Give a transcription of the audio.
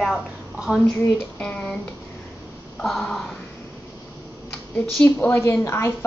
About 100 and the cheap, like an i5.